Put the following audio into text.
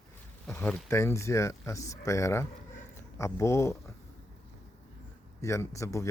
Гортензія Аспера, або я забув.